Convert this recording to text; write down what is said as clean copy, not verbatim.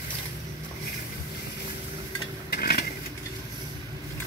(no speech)